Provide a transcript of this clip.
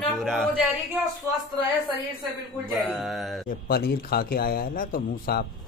पूरा। जहरी के और स्वस्थ रहे शरीर से बिल्कुल जहरी। ये पनीर खा के आया है ना तो मुंह साफ।